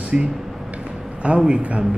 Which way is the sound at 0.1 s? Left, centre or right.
Centre.